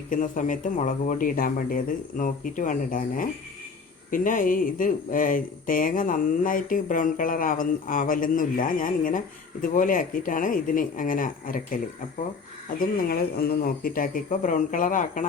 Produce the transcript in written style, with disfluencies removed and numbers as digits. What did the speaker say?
ക്കുന്ന സമയത്ത് മുളക് പൊടി ഇടാൻ വേണ്ടി അത് നോക്കിയിട്ട് വേണം ഇടാനേ. പിന്നെ ഇത് തേങ്ങ നന്നായിട്ട് ബ്രൗൺ കളർ ആവലൊന്നുമില്ല. ഞാനിങ്ങനെ ഇതുപോലെ ആക്കിയിട്ടാണ് ഇതിന് അങ്ങനെ അരക്കൽ. അപ്പോൾ അതും നിങ്ങൾ ഒന്ന് നോക്കിയിട്ടാക്കിക്കോ. ബ്രൗൺ കളർ ആക്കണം.